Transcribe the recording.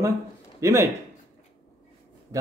Demak.